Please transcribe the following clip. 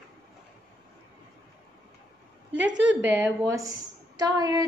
Little Bear was tired.